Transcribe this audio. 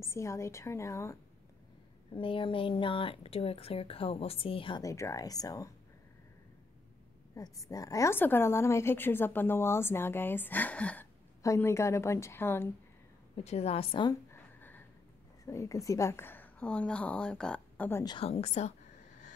See how they turn out. I may or may not do a clear coat. We'll see how they dry. So that's that. I also got a lot of my pictures up on the walls now, guys. Finally got a bunch hung, which is awesome. So you can see back along the hall, I've got a bunch hung. So.